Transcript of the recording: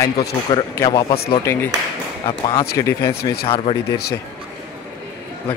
Line को छूकर क्या वापस लौटेंगे? 5 के डिफेंस में 4 बड़ी देर से।